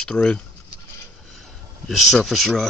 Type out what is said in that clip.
Through. Just surface rust.